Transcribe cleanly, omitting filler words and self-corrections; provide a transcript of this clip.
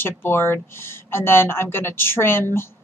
chipboard, and then I'm going to trim.